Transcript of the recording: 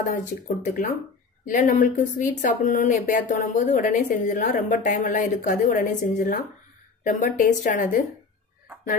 வச்சு கொடுத்துக்கலாம். இல்லை நம்மளுக்கு ஸ்வீட் சாப்பிடணும்னு எப்பயாவது தோணும் போது உடனே செஞ்சிடலாம். ரொம்ப டைம் எல்லாம் இருக்காது, உடனே செஞ்சிடலாம். ரொம்ப டேஸ்டானது.